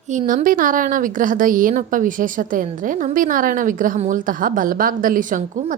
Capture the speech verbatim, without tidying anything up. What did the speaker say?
ಈ ನಂಬಿ ನಾರಾಯಣ ವಿಗ್ರಹದ ಏನಪ್ಪ ವಿಶೇಷತೆ ಅಂದರೆ, ನಂಬಿ ನಾರಾಯಣ ವಿಗ್ರಹ ಮೂಲತಃ ಬಲಭಾಗದಲ್ಲಿ ಶಂಕು.